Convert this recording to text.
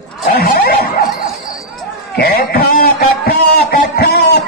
కేక కట్ట కట్ట.